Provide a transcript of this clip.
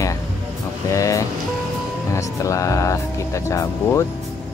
Ya, oke. Nah, setelah kita cabut,